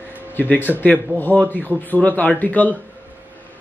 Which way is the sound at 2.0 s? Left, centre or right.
Left.